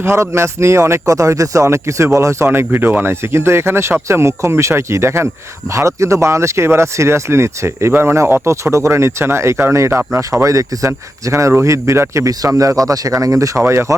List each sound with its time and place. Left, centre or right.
0.0 s speech: right
2.5 s speech: right
12.3 s speech: right